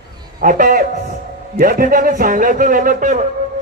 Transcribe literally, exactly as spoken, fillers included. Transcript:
आता या ठिकाणी सांगायचं झालं तर.